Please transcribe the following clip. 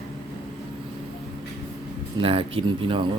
น่ากินพี่น้อง